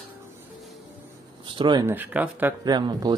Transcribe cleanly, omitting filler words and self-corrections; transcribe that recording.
Встроенный шкаф так прямо.